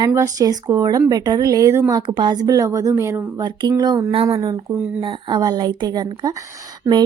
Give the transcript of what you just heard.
Hand wash చేసుకోవడం better. లేదు మాకు పాసిబుల్ అవ్వదు, మేము వర్కింగ్లో ఉన్నామని అనుకున్న వాళ్ళైతే కనుక.